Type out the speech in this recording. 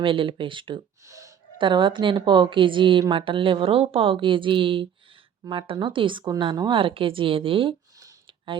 వెల్లుల్లి పేస్టు. తర్వాత నేను పావు KG mutton liver, పావు కేజీ మటను తీసుకున్నాను, అర కేజీ అది.